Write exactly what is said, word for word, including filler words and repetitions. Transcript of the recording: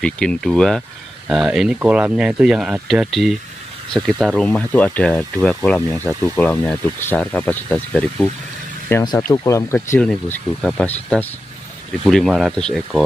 Bikin dua. Nah, ini kolamnya itu yang ada di sekitar rumah itu ada dua kolam. Yang satu kolamnya itu besar, kapasitas tiga ribu. Yang satu kolam kecil nih bosku, kapasitas seribu lima ratus ekor.